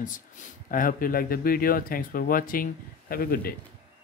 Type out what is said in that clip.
I hope you like the video. Thanks for watching. Have a good day.